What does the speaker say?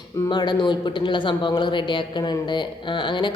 ഉമ്മ അവിടെ നൂൽപുട്ടിനുള്ള സംഭവങ്ങൾ റെഡിയാക്കണുണ്ട്. അങ്ങനെ.